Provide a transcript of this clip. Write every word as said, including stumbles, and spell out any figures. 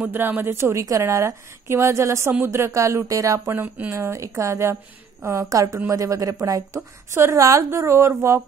समुद्रामध्ये चोरी करणारा किंवा ज्याला समुद्र का लुटेरा आपण एखाद्या कार्टूनमध्ये वगैरे पण ऐकतो. So Ralph the Rover walk.